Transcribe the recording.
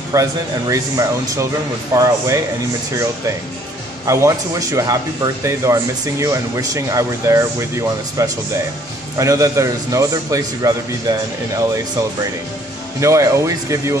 Present and raising my own children would far outweigh any material thing. I want to wish you a happy birthday, though I'm missing you and wishing I were there with you on a special day. I know that there is no other place you'd rather be than in LA celebrating. You know I always give you a